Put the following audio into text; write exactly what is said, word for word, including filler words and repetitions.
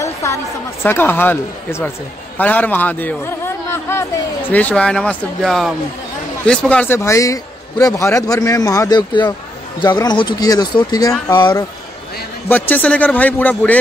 सारी समस्या का हल इस बार से। हर हर महादेव, हर हर महादेव, श्री शिवाय नमस्तुभ्यम। तो इस प्रकार से भाई पूरे भारत भर में महादेव की जागरण हो चुकी है दोस्तों, ठीक है। और बच्चे से लेकर भाई पूरा बूढ़े।